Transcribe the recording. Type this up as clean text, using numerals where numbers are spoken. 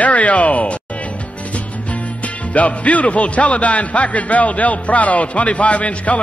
Stereo. The beautiful Teledyne Packard Bell Del Prado 25-inch color.